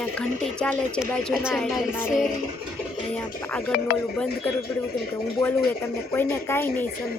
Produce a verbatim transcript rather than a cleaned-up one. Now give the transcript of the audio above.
ઘંટી ચાલે છે બાજુમાં, એટલે મારે અહીંયા આગળનું ઓલું બંધ કરવું પડ્યું, કેમ કે હું બોલું એ તમને કોઈને કાંઈ નહીં સમજ.